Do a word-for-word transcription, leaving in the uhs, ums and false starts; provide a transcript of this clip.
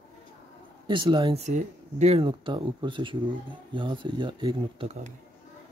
इस लाइन से डेढ़ नुक्ता ऊपर से शुरू होगी, यहाँ से या एक नुक्ता कर लें।